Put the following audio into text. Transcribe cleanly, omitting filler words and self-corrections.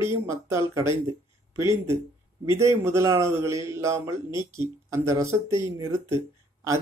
மத்தால் கடைந்து பிழிந்து விதை முதலானதுகளில்லாமல் நீக்கி அந்த ரசத்தை நிறுத்து.